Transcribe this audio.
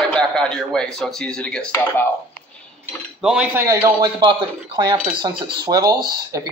Right back out of your way, so it's easy to get stuff out. The only thing I don't like about the clamp is since it swivels, if you